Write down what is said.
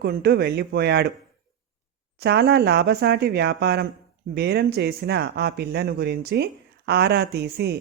కుంటూ వెళ్ళిపోయాడు. చాలా లాభసాటి వ్యాపారం బేరం చేసిన ఆ పిల్లను గురించి ఆరా తీసి.